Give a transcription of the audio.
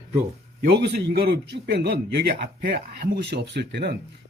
로. 여기서 인가로 쭉 뺀 건 여기 앞에 아무것이 없을 때는.